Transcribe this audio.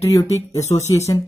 Patriotic Association.